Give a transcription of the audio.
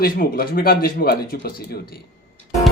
देशमुख, लक्ष्मीकांत देशमुख आदींची उपस्थिती होती.